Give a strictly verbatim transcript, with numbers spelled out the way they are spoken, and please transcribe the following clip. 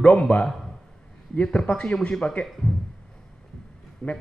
Domba, ya terpaksa ya mesti pakai.